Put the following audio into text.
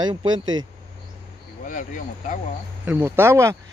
Hay un puente. Igual al río Motagua, ¿va? El Motagua.